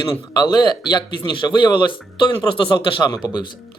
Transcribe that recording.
Але, як пізніше виявилось, то він просто з алкашами побився.